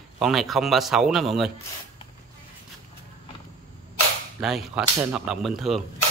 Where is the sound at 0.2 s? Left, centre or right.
Centre.